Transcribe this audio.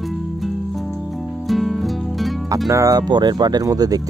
আপনারা পরের পার্টের মধ্যে দেখতে